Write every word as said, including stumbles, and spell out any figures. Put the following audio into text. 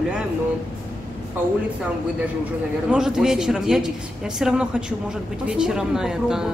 Гуляем, но по улицам вы даже уже, наверное, Может, вечером. Я, я все равно хочу, может быть, вечером на это.